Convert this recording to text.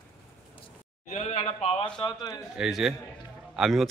এই যে আমি হচ্ছে।